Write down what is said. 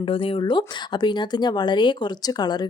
ഉണ്ടോന്നേ ഉള്ളൂ. അപ്പോൾ ഇതിനകത്ത് ഞാൻ വളരെ കുറച്ച് കളറ്.